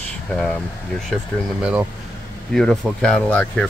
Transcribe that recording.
Your shifter in the middle. Beautiful Cadillac here.